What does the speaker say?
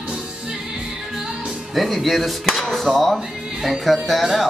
Then you get a skill saw and cut that out.